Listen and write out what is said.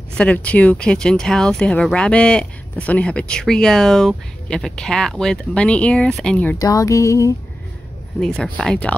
Set of two kitchen towels. They have a rabbit. This one you have a trio. You have a cat with bunny ears and your doggy. And these are $5.